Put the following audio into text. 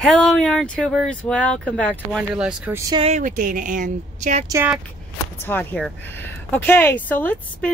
Hello, yarn tubers. Welcome back to Wanderlust Crochet with Dana and Jack Jack. It's hot here. Okay, so let's spin.